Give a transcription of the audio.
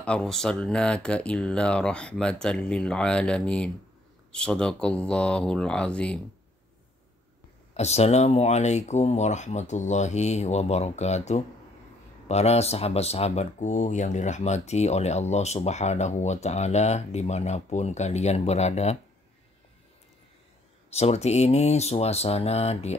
Arsalnaka illa rahmatan lil alamin. Sadaqallahul azim. Assalamualaikum warahmatullahi wabarakatuh. Para sahabat-sahabatku yang dirahmati oleh Allah Subhanahu wa Ta'ala dimanapun kalian berada. Seperti ini suasana di